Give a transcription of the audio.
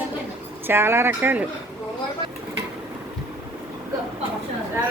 చాలా రకాలు.